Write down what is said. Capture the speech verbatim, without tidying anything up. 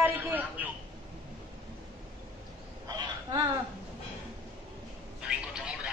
గారికి. ఆ. ఇంకో తమ్ముడు.